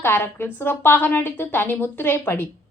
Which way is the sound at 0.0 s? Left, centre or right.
Left.